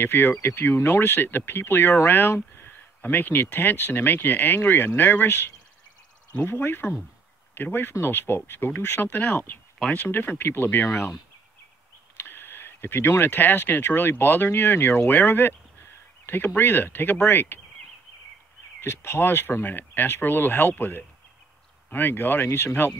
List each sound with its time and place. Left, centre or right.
0.0 s speech: left
2.6 s speech: left
12.2 s speech: left
18.8 s speech: left